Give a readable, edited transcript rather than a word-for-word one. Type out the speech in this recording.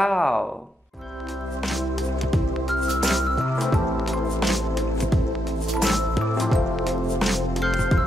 Tchau!